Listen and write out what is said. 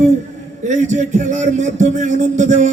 এই যে খেলার মাধ্যমে আনন্দ দেওয়া।